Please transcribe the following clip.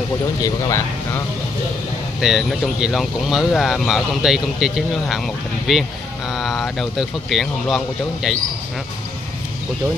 Cô chú anh chị và các bạn. Đó. Thì nói chung chị Loan cũng mới mở công ty trách nhiệm hữu hạn một thành viên đầu tư phát triển Hồng Loan của chú anh chị. Đó. Cô chú.